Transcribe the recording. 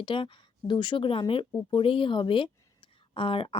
এটা 200 গ্রামের উপরেই হবে। আর।